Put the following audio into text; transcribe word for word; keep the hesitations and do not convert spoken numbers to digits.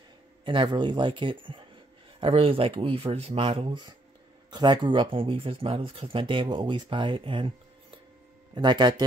And I really like it. I really like Weaver's models, 'cause I grew up on Weaver's models, 'cause my dad would always buy it, and, and I got that.